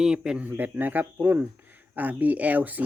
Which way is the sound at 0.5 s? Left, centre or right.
Right.